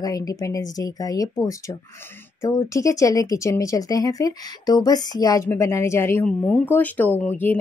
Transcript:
Independence day का ये poster. तो ठीक है, चले किचन में चलते हैं फिर। तो बस ये आज मैं बनाने जा रही हूँ मूंग गोश्त। तो ये।